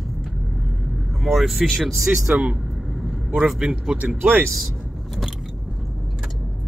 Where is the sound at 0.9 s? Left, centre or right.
Centre.